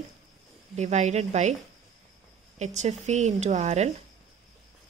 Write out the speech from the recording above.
Divided by HFE into RL.